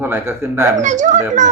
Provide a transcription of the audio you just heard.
ท่าไหร่ก็ขึ้นได้เหมือนเดิมเนี่ย